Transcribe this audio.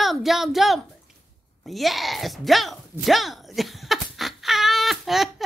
Jump, jump, jump. Yes, jump, jump.